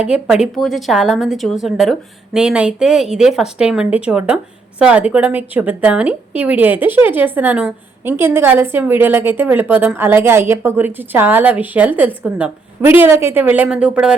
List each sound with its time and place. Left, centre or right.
0.0 s a woman's voice: centre